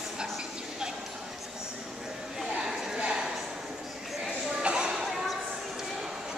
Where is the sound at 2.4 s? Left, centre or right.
Centre.